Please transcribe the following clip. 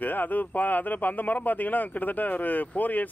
அதில் அந்த மரம் பார்த்தீங்கன்னா கிட்டத்தட்ட ஒரு 4 இயர்ஸ்.